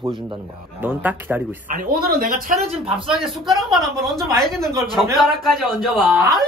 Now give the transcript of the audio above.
보여준다는 거야. 넌 딱 기다리고 있어. 아니, 오늘은 내가 차려진 밥상에 숟가락만 한번 얹어봐야겠는 걸 그러면? 젓가락까지 얹어봐.